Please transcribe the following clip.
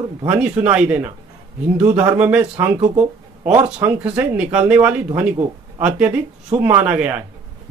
ध्वनि सुनाई देना। हिंदू धर्म में शंख को और शंख से निकलने वाली ध्वनि को अत्यधिक शुभ माना गया है।